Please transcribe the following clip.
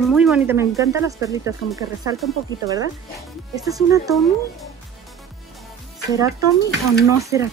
Muy bonita, me encantan las perlitas, como que resalta un poquito, ¿verdad? Esta es una Tommy. ¿Será Tommy o no será?